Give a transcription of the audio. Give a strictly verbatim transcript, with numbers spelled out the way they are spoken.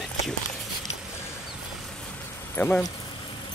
Cute. Come on.